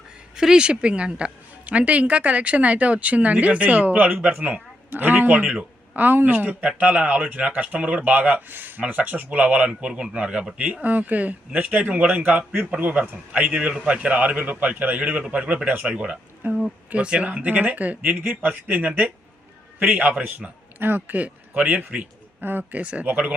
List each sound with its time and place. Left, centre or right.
0.3 s speech: centre
6.1 s a man's voice: right